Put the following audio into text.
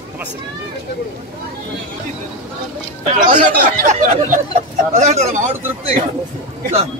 నమస్తే. తృప్తి.